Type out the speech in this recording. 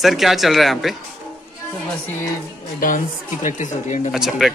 Sir क्या चल रहा है यहाँ पे? तो बस ये डांस की प्रैक्टिस हो रही है। अच्छा।